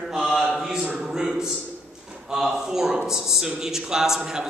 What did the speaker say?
These are groups, forums. So each class would have a